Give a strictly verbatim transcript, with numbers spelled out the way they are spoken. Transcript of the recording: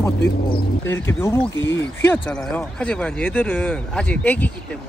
것도 있고 이렇게 묘목이 휘었잖아요. 하지만 얘들은 아직 애기기 때문에.